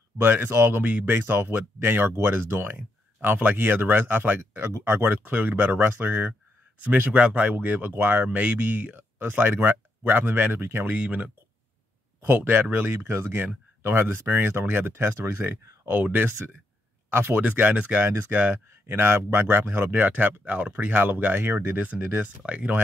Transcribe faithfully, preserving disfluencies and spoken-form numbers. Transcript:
But it's all gonna be based off what Daniel Argueta is doing. I don't feel like he has the rest. I feel like Argueta is clearly the better wrestler here. Submission grappling probably will give Aguirre maybe a slight gra- grappling advantage, but you can't really even quote that really because, again, don't have the experience, don't really have the test to really say, oh, this, I fought this guy and this guy and this guy, and I my grappling held up there. I tapped out a pretty high level guy here, did this and did this. Like, you don't have